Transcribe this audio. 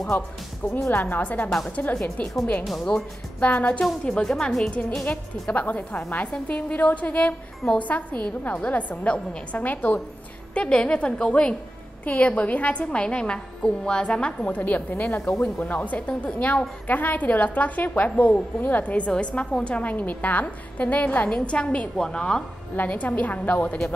Hợp cũng như là nó sẽ đảm bảo cái chất lượng hiển thị không bị ảnh hưởng rồi. Và nói chung thì với cái màn hình trên XS thì các bạn có thể thoải mái xem phim, video, chơi game, màu sắc thì lúc nào cũng rất là sống động và nhảy sắc nét rồi. Tiếp đến về phần cấu hình thì bởi vì hai chiếc máy này mà cùng ra mắt cùng một thời điểm, thế nên là cấu hình của nó cũng sẽ tương tự nhau. Cả hai thì đều là flagship của Apple cũng như là thế giới smartphone trong năm 2018. Thế nên là những trang bị của nó là những trang bị hàng đầu ở thời điểm.